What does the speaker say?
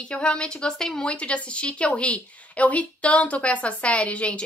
Que eu realmente gostei muito de assistir, que eu ri. Eu ri tanto com essa série, gente.